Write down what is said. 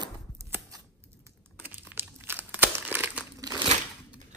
(no speech)